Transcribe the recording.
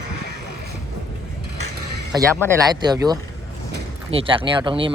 ขยับมาได้หลายเติบอยู่ นี่จากแนวตรงนี้